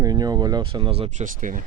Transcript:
У нього валявся на запчастини.